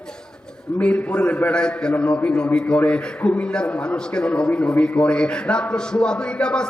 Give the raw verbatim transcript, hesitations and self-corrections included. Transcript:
মিরপুরের বেড়ায় কেন নবী নবী করে? কুমিল্লার মানুষ কেন নবী নবী করে? রাত্র সোয়া দুইটা বাজে।